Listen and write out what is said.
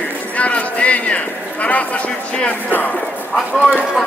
Дня рождения Тараса Шевченко. А то есть.